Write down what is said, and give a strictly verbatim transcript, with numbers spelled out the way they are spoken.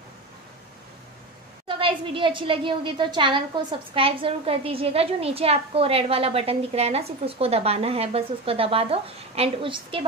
तो guys video अच्छी लगी होगी तो चैनल को सब्सक्राइब ज़रूर कर दीजिएगा। जो नीचे आपको रेड वाला बटन दिख रहा है ना, सिर्फ उसको दबाना है, बस उसको दबा दो। एंड उसके बाद।